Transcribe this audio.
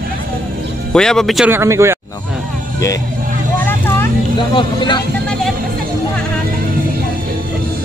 Kuya, pa-picture nga kami, kuya. No. Yeah.